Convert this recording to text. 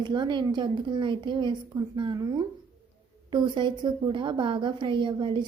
నేను జంతికలను అయితే వేసుకుంటున్నాను. టూ సైడ్స్ కూడా బాగా ఫ్రై అవ్వాలి.